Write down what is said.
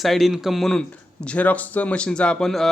Side income म्हणून झेरॉक्सचं मशीनचा आपण.